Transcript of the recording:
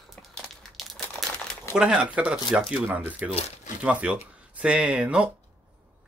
ここら辺開き方がちょっと野球部なんですけど、いきますよ。せーの。